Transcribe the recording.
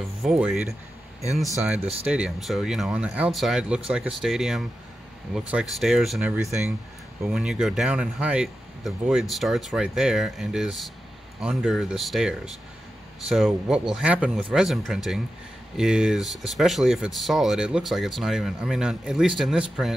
Void inside the stadium. So, you know, on the outside looks like a stadium, looks like stairs and everything, but when you go down in height, the void starts right there and is under the stairs. So what will happen with resin printing is, especially if it's solid, it looks like it's not even, I mean, at least in this print,